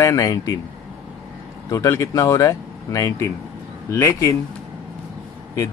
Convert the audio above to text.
है 19। टोटल कितना हो रहा है 19। लेकिन ये।